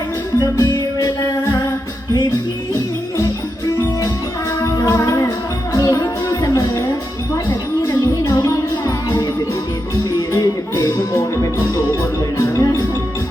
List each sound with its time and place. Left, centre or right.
0.3 s music: left
4.6 s music: left
10.3 s music: left